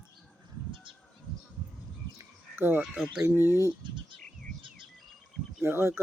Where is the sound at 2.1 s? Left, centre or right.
Right.